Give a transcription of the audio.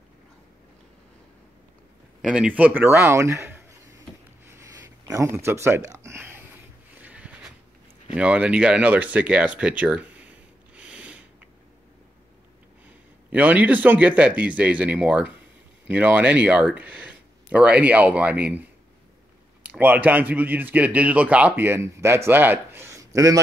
And then you flip it around. Oh, it's upside down. You know, and then you got another sick-ass picture. You know, and you just don't get that these days anymore. You know, on any art, or any album, I mean. A lot of times people, you just get a digital copy and that's that. And then,